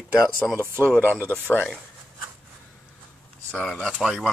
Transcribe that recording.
Leaked out some of the fluid onto the frame. So that's why you want